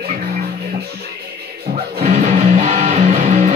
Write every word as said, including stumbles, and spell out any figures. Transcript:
(no speech)